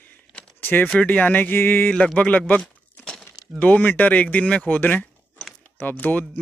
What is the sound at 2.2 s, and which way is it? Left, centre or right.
Speech, left.